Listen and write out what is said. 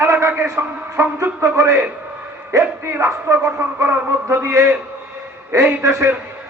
এলাকাকে সংযুক্ত করে একটি রাষ্ট্র গঠন করার মধ্য দিয়ে এই দেশের।